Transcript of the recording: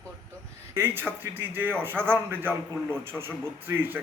করতো। এই ছাত্রীটি যে অসাধারণ রেজাল্ট করলো 632।